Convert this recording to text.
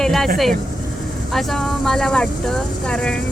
केलं असेल असं मला वाटतं, कारण.